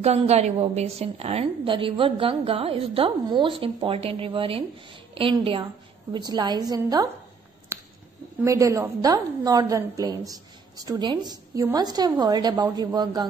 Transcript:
Ganga River basin, and the river Ganga is the most important river in India, which lies in the middle of the northern plains. Students, you must have heard about river